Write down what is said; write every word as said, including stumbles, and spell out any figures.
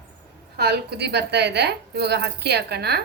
ಹಾಲು ಕುದಿ ಬರ್ತಾ ಇದೆ. ಇವಾಗ ಅಕ್ಕಿ ಹಾಕೋಣ.